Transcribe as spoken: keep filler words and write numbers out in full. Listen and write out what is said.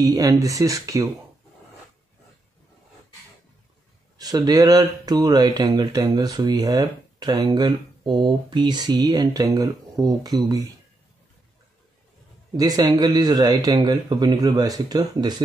And this is Q. So there are two right angle triangles. We have triangle O P C and triangle O Q B. This angle is right angle perpendicular bisector. This is